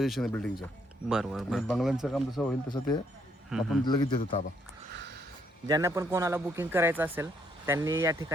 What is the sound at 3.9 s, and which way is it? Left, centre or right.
Speech, centre.